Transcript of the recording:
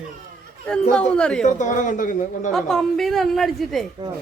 എന്താവൂന്നറിയോ? ആ പമ്പിന്ന് എണ്ണ അടിച്ചിട്ടേ.